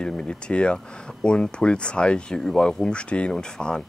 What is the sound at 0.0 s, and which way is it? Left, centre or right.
Speech, centre.